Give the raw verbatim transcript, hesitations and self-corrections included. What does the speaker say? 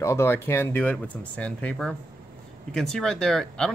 Although I can do it with some sandpaper. You can see right there, I don't